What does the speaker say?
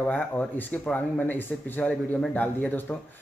हुआ है और इसकी प्रोग्रामिंग मैंने इससे पीछे वाले वीडियो में डाल दी है दोस्तों।